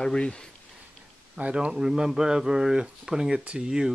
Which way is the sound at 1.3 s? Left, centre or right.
Right.